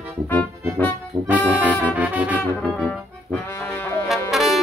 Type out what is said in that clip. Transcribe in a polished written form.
(no speech)